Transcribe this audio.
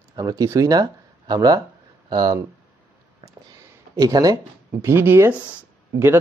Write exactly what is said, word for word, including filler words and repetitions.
আমরা কিছুই না, আমরা এখানে ভিডিএস গ্রেটার।